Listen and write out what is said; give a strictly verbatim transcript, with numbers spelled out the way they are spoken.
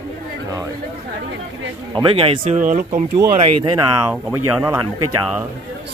Rồi. Không biết ngày xưa lúc công chúa ở đây thế nào, còn bây giờ nó là thành một cái chợ.